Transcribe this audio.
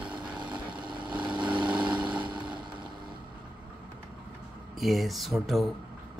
ये सोटो।